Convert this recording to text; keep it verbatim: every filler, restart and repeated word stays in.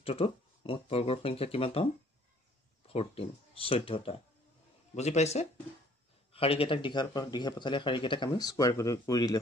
চিত্ৰটোত মুঠ বৰ্গৰ সংখ্যা কিমান পাম? ফ'ৰটিন, চৈধ্যটা। বুজি পাইছে? শাৰীকেইটাক দীঘল দীঘল পথালিয়া শাৰীকেইটাক আমি স্কোৱাৰ কৰি কৰি দিলে।